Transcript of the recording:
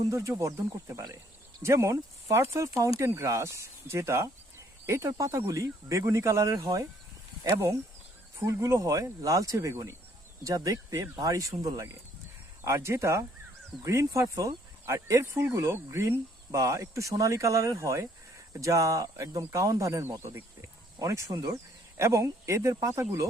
সৌন্দর্য বর্ধন করতে পারে। যেমন পার্পল ফাউন্টেন গ্রাস, যেটা এটার পাতাগুলি বেগুনি কালারের হয় এবং ফুলগুলো হয় লালচে বেগুনি, যা দেখতে ভারী সুন্দর লাগে। আর যেটা গ্রিন পার্পল, আর এর ফুলগুলো গ্রিন বা একটু সোনালী কালারের হয়, যা একদম কাওয়ান ধানের মতো দেখতে অনেক সুন্দর এবং এদের পাতাগুলো।